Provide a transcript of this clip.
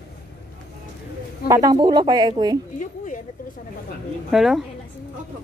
40 kayak kuwi. Iya kuwi ada tulisannya 40. Halo.